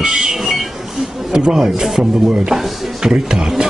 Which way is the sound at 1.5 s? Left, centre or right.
Centre.